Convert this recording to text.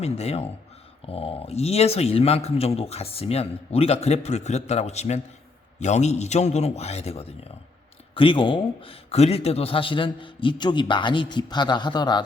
인데요. 2에서 1만큼 정도 갔으면 우리가 그래프를 그렸다라고 치면 0이 이 정도는 와야 되거든요. 그리고 그릴 때도 사실은 이쪽이 많이 deep하다 하더라도.